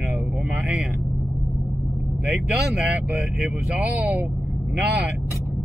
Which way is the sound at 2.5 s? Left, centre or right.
Centre.